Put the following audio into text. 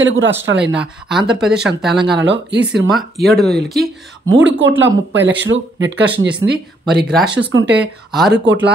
Telugu రాష్ట్రాలైన Andhra Pradesh and తెలంగాణలో ఈ cinema 7 రోజులకి 3 కోట్ల 30 లక్షలు నెట్ కలెక్షన్ చేసింది. మరి గ్రాస్ చూసుకుంటే 6 కోట్ల.